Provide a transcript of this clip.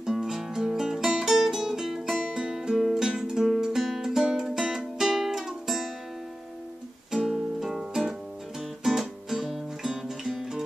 (no speech)